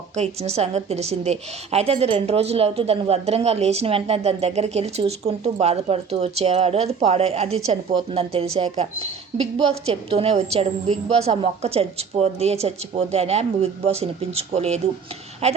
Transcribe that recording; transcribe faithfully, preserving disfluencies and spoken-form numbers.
మొక్క ఇచ్చిన సంగతి తెలిసిందే. అయితే అది రెండు రోజులు అవుతూ దాన్ని భద్రంగా లేచిన వెంటనే దాని దగ్గరికి వెళ్ళి చూసుకుంటూ బాధపడుతూ వచ్చేవాడు. అది పాడే అది చనిపోతుందని తెలిసాక బిగ్ బాస్ చెప్తూనే వచ్చాడు. బిగ్ బాస్ ఆ మొక్క చచ్చిపోద్ది చచ్చిపోద్ది అని బిగ్ బాస్ వినిపించుకోలేదు. అయితే.